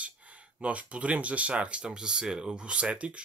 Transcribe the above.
Nós poderemos achar que estamos a ser céticos.